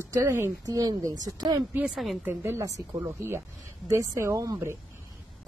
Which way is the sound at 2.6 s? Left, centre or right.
Right.